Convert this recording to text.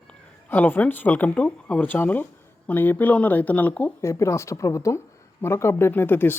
Hello friends, welcome to our channel. మన ఏపీలో ఉన్న రైతన్నలకు ఏపీ రాష్ట్ర ప్రభుత్వం మరొక అప్డేట్ని అయితే.